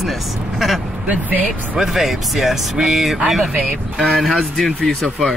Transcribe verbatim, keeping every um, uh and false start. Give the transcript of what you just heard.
Business. With vapes? With vapes, yes. We, I have a vape. And how's it doing for you so far?